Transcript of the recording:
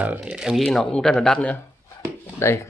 Em nghĩ nó cũng rất là đắt nữa. Đây.